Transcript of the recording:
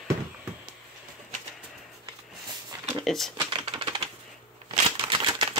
It's.